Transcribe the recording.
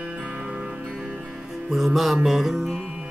Well, my mother